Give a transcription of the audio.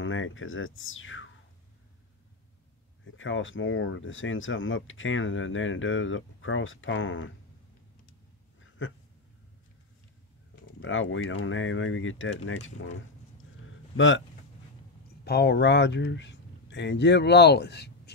On that, because it costs more to send something up to Canada than it does up across the pond. But I'll wait on that. Maybe get that next month. But Paul Rodgers and Jeff Lawless.